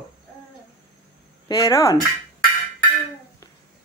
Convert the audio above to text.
Peron.